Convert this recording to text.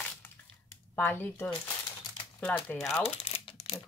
Palitos plateados.